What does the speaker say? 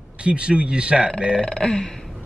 Keep shooting your shot, man.